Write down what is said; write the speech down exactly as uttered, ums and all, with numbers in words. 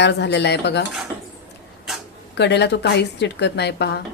तयार झालेला आहे बघा, कडेला तो काहीच चिटकत नाही पहा.